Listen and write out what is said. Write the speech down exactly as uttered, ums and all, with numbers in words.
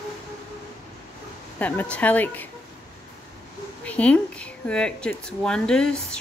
That metallic pink worked its wonders.